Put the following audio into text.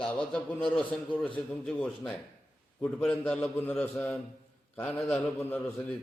गावाचं पुनर्वसन करू अशी तुमची घोषणा आहे. कुठपर्यंत आलं पुनर्वसन? का नाही झालं पुनर्वसन?